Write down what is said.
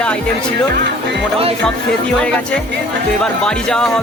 Item ছিল, তো মোটামুটি সব শেষই হয়ে গেছে। তো এবার বাড়ি যাওয়া হবে।